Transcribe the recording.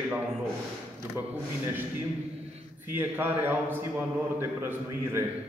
La un loc. După cum bine știm, fiecare au ziua lor de prăznuire.